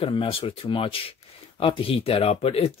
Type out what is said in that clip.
Gonna mess with it too much. I'll have to heat that up, but